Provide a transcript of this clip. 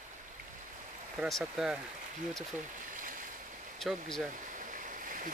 Красота, beautiful. Çok güzel.